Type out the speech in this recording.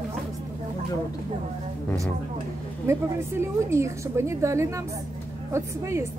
Уберут. Мы попросили у них, чтобы они дали нам от своей.